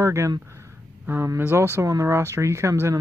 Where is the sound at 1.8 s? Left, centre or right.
Right.